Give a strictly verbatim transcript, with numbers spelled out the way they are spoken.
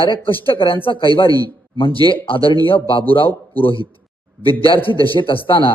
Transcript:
कष्टकऱ्यांचा कैवारी म्हणजे आदरणीय बाबूराव पुरोहित. विद्यार्थी दशेत असताना.